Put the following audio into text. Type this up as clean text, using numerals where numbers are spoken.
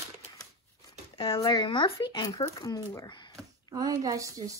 Larry Murphy, and Kirk Muller. Alright guys, just.